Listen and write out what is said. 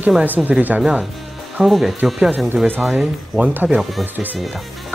쉽게 말씀드리자면 한국 에티오피아 생두 회사의 원탑이라고 볼 수 있습니다.